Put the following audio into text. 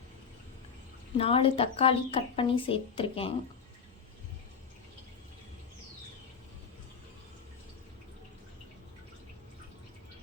4 தக்காளி கட் பண்ணி சேர்த்துருக்கேன்.